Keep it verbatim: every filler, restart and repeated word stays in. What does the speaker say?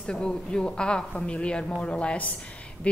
Of you are familiar more or less.